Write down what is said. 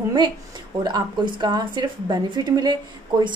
घूमे और आपको इसका सिर्फ बेनिफिट मिले, कोई।